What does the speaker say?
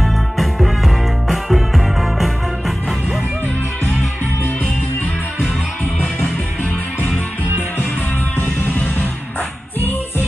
(no speech)